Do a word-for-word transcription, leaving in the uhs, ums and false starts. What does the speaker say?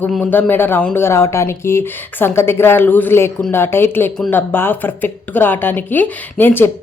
ముందర మేడ రౌండ్గా రావటానికి, సంక దగ్గర లూజ్ లేకుండా, టైట్ లేకుండా బాగా పర్ఫెక్ట్గా రావటానికి నేను చెప్.